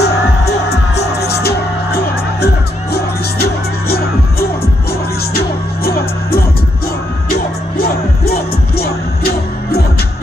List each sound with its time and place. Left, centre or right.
0.0 s music: left
5.9 s music: left
8.3 s music: left